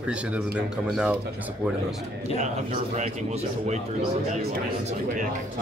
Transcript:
Appreciative of them coming out and supporting us. Yeah, how nerve-wracking was it to wait through the review on the onside kick?